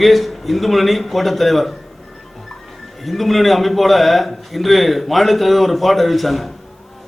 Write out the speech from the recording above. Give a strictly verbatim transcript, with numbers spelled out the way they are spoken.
மகேஷ், இந்து முன்னணி கோட்டத் தலைவர். இந்து முன்னணி அமைப்போட இன்று மாநில தலைவர் ஒரு போராட்டம் அறிவிச்சாங்க.